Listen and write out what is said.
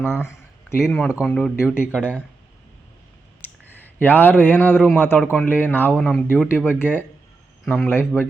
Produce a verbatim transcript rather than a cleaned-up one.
Clean ಮಾಡಿಕೊಂಡು duty ಕಡೆ. ಯಾರು ಏನಾದರೂ ಮಾತಾಡ್ಕೊಳ್ಳಿ, ನಾವು ನಮ್ಮ ಡ್ಯೂಟಿ ಬಗ್ಗೆ, ನಮ್ಮ ಲೈಫ್ ಬಗ್ಗೆ.